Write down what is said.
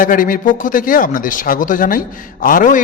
একাডেমির পক্ষ থেকে আপনাদের স্বাগত জানাই। আরও।